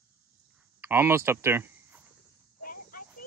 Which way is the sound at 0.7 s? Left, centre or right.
Centre.